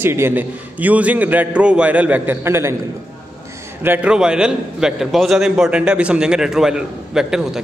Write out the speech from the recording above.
cDNA using retroviral vector, underline कर लो, retroviral vector बहुत ज़्यादा इंपॉर्टेंट है, अभी समझेंगे रेट्रोवायरल वेक्टर होता है।